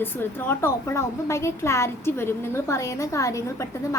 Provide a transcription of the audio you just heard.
വരും. Throat open ആകുമ്പോൾ ഭയങ്കര ക്ലാരിറ്റി വരും. നിങ്ങൾ പറയുന്ന കാര്യങ്ങൾ പെട്ടെന്ന്.